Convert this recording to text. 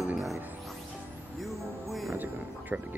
Really nice. I'm just gonna try to get.